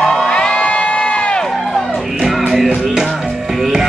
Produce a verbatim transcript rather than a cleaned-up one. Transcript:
Liar, liar, liar.